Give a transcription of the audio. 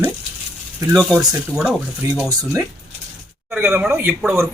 Pillow cover set కూడా ఒకటి ఫ్రీగా వస్తుంది కదా మేడం. ఇప్పటి వరకు.